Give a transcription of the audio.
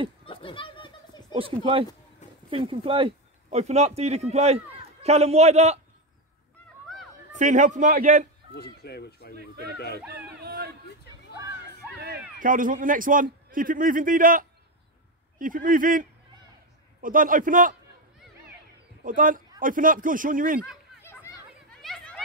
Os can play. Finn can play. Open up. Dida can play. Callum wider. Finn, help him out again. It wasn't clear which way we were going to go. Cal doesn't want the next one. Keep it moving, Dida. Keep it moving. Well done. Open up. Well done. Open up. Go on, Sean, you're in.